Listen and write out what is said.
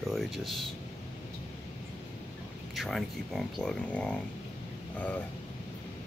Really just trying to keep on plugging along.